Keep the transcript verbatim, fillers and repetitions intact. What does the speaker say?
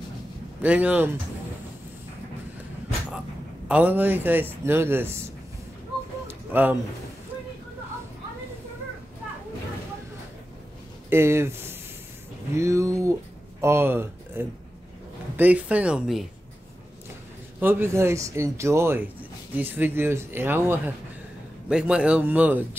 And um, I will let you guys know this. Um, if you are a big fan of me, hope you guys enjoy these videos, and I will make my own merch.